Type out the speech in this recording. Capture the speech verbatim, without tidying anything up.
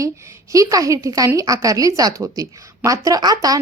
ही काही ठिकाणी आकारली जात होती. मात्र आता.